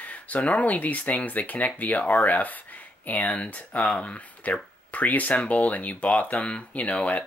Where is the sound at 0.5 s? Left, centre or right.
Left.